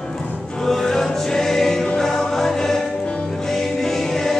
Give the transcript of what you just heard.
Put a chain around my neck and lead me.